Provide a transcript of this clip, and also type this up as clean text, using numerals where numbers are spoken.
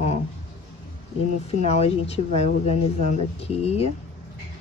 Ó. E no final a gente vai organizando aqui.